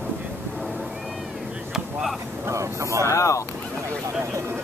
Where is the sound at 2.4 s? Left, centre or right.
Right.